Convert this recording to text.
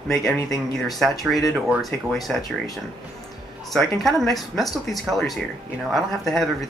make anything either saturated or take away saturation. So I can kind of mess with these colors here. You know, I don't have to have everything.